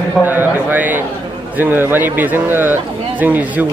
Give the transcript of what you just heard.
बेवहाय जोङो माने बेजों जोंनि जिउ।